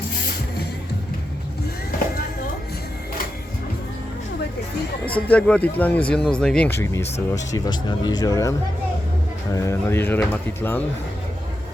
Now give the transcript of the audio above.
No, Santiago Atitlan jest jedną z największych miejscowości właśnie nad jeziorem Atitlan.